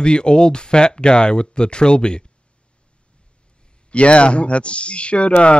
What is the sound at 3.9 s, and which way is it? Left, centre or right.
Speech, left.